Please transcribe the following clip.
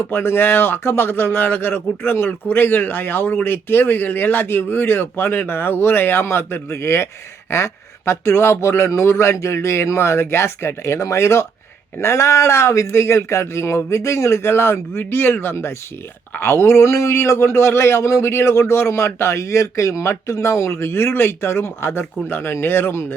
பண்ணுங்க. அக்கம் பக்கத்தில் நடக்கிற குற்றங்கள், குறைகள், அவர்களுடைய தேவைகள் எல்லாத்தையும் வீடியோ பண்ணுனா ஊரை ஏமாத்துறதுக்கு 10 ரூபா பொருளை 100 ரூபான்னு சொல்லி என்னமோ அதை கேஸ் கேட்டேன் என்ன மயிரோ என்னடாடா வித்தைகள் காட்டுறீங்க. வித்தைங்களுக்கெல்லாம் விடியல் வந்தாச்சு. அவர் ஒன்றும் விடியலை கொண்டு வரல, எவனும் விடியலை கொண்டு வர மாட்டான். இயற்கை மட்டும்தான் உங்களுக்கு இருளை தரும். அதற்குண்டான நேரம்.